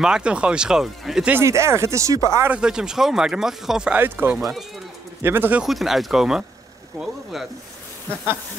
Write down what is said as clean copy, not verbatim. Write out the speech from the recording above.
Maak hem gewoon schoon. Het is niet erg, het is super aardig dat je hem schoonmaakt. Daar mag je gewoon voor uitkomen. Je bent toch heel goed in uitkomen? Ik kom ook wel vooruit.